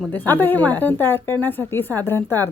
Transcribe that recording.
आता हे वाटण तयार करण्यासाठी साधारणतः